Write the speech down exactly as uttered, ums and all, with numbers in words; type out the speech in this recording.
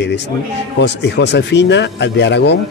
Josefina de Aragón.